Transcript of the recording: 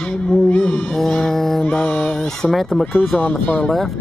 And Samantha Makuza on the far left.